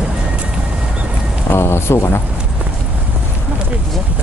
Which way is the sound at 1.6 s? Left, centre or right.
Left.